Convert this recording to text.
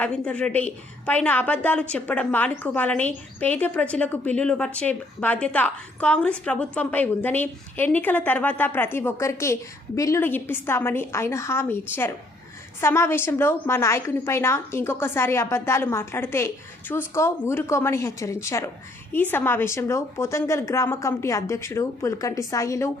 రవీందర్ రెడ్డి పైన అబద్ధాలు చెప్పడం మానుకోవాలని, పేద ప్రజలకు బిల్లులు వచ్చే బాధ్యత కాంగ్రెస్ ప్రభుత్వంపై ఉందని, ఎన్నికల తర్వాత ప్రతి ఒక్కరికి బిల్లులు ఇప్పిస్తామని ఆయన హామీ ఇచ్చారు. సమావేశంలో మా నాయకునిపైన ఇంకొకసారి అబద్ధాలు మాట్లాడితే చూసుకో ఊరుకోమని హెచ్చరించారు. ఈ సమావేశంలో పోతంగల్ గ్రామ కమిటీ అధ్యక్షుడు పుల్కంటి సాయిలు,